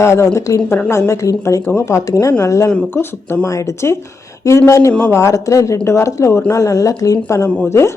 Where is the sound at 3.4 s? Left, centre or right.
Left.